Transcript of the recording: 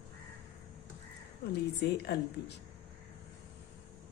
Alize Alvi.